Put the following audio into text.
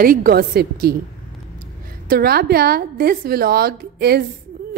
Gossip की। तो Rabia, this vlog is